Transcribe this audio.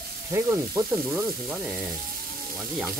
팩은 버튼 누르는 순간에 완전히 양상.